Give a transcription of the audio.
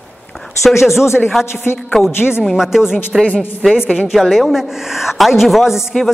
O Senhor Jesus, ele ratifica o dízimo em Mateus 23, 23, que a gente já leu, né? Ai de vós, escribas.